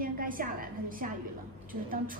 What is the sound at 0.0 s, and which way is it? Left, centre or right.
A woman's voice, right.